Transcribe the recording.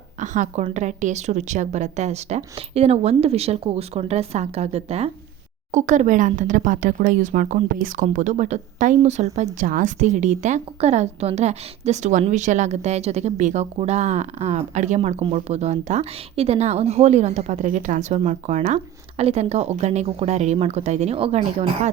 ಹಾಕ್ಕೊಂಡ್ರೆ ಟೇಸ್ಟು ರುಚಿಯಾಗಿ ಬರುತ್ತೆ ಅಷ್ಟೇ. ಇದನ್ನು ಒಂದು ವಿಷಲ್ ಕೂಗಿಸ್ಕೊಂಡ್ರೆ ಸಾಕಾಗುತ್ತೆ. ಕುಕ್ಕರ್ ಬೇಡ ಅಂತಂದರೆ ಪಾತ್ರೆ ಕೂಡ ಯೂಸ್ ಮಾಡ್ಕೊಂಡು ಬೇಯಿಸ್ಕೊಬೋದು. ಬಟ್ ಟೈಮು ಸ್ವಲ್ಪ ಜಾಸ್ತಿ ಹಿಡಿಯುತ್ತೆ. ಕುಕ್ಕರ್ ಆಯಿತು ಅಂದರೆ just one whistle ಆಗುತ್ತೆ, ಜೊತೆಗೆ ಬೇಗ ಕೂಡ ಅಡುಗೆ ಮಾಡ್ಕೊಂಬಿಡ್ಬೋದು ಅಂತ. ಇದನ್ನು ಒಂದು ಹೋಲಿರುವಂಥ ಪಾತ್ರೆಗೆ ಟ್ರಾನ್ಸ್ಫರ್ ಮಾಡ್ಕೊಳ್ಳೋಣ. ಅಲ್ಲಿ ತನಕ ಒಗ್ಗರಣೆಗೂ ಕೂಡ ರೆಡಿ ಮಾಡ್ಕೊತಾ ಇದ್ದೀನಿ. ಒಗ್ಗರಣೆಗೆ ಒಂದು ಪಾತ್ರೆ.